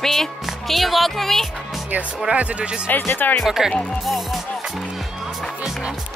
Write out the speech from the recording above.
Me? Can you vlog for me? Yes, what do I have to do? Just It's already okay. Excuse me.